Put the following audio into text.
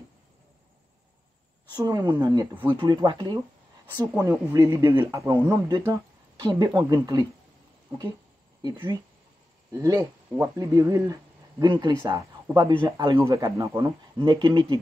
Si w renmen moun nan nèt, voye toule 3 kle yo. Si w konnen ou vle libere l aprè yon nonb de tan, kenbe yon grenn kle. Ok? Epi, lè w ap libere l, grenn kle sa a, ou pa bezwen al reouvè kadna ankò non. Nèke mete.